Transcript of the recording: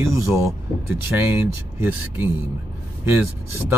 Refusal to change his scheme, his